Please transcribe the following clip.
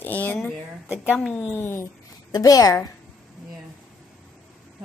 In the gummy. The bear. Yeah.